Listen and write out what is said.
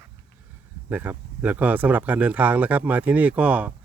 นะครับ แล้วก็สำหรับการเดินทางนะครับ มาที่นี่ก็